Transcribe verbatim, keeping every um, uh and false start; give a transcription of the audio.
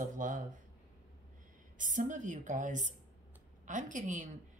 Of love. Some of you guys, I'm getting